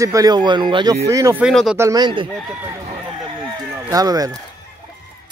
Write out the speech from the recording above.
Sí peleó bueno, un gallo fino, fino totalmente. Déjame verlo.